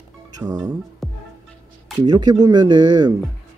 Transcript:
자, 지금 이렇게 보면은